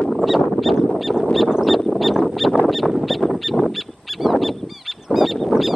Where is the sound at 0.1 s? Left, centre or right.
Centre.